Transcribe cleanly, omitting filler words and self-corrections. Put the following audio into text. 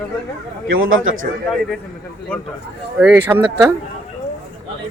কেমন দাম চাচ্ছেন? এই সামনেরটা।